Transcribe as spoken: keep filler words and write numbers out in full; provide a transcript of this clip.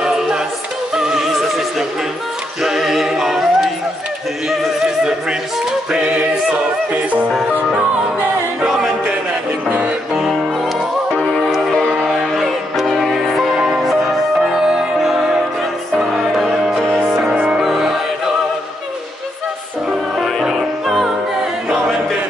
Last. Jesus is the King, King of Kings. Jesus is the Prince, Prince of Peace. No man can hinder me. No man can.